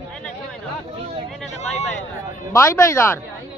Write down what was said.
22-22 ہزار۔